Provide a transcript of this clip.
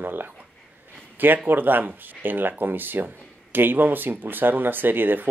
Al agua. ¿Qué acordamos en la comisión? Que íbamos a impulsar una serie de